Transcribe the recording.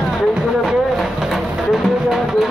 সেইগুলোকে।